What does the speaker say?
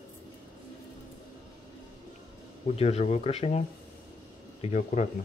Удерживаю украшение. Я аккуратно.